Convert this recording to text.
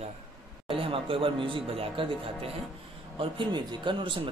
पहले हम आपको एक बार म्यूजिक बजाकर दिखाते हैं और फिर म्यूजिक का नोटेशन।